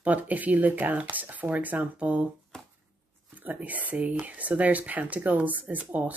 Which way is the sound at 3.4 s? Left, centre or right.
Right.